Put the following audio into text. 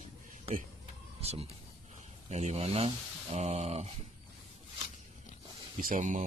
Yang dimana bisa.